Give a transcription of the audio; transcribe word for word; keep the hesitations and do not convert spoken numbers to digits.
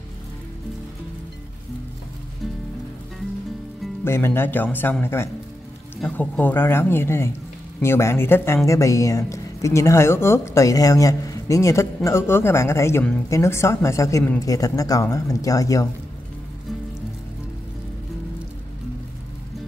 Bì mình đã trộn xong rồi các bạn. Nó khô khô ráo ráo như thế này. Nhiều bạn thì thích ăn cái bì kiểu như nó hơi ướt ướt, tùy theo nha. Nếu như thích nó ướt ướt các bạn có thể dùng cái nước sốt mà sau khi mình khìa thịt nó còn á, mình cho vô.